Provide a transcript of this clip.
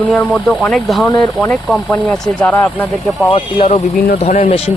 দুনিয়ার মধ্যে অনেক ধরনের অনেক কোম্পানি আছে যারা আপনাদেরকে পাওয়ার টিলারও বিভিন্ন ধরনের মেশিন।